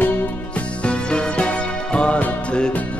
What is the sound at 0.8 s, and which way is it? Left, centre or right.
Music, left.